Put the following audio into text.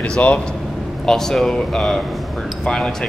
Dissolved. Also, we're finally taking